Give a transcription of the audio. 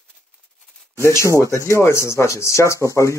Для чего это делается? Значит, сейчас мы польем.